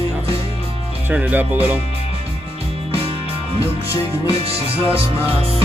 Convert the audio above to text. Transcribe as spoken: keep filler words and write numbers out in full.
Turn it up a little. Milkshake mixes, that's my.